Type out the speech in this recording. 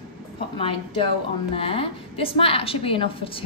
Pop my dough on there. This might actually be enough for two.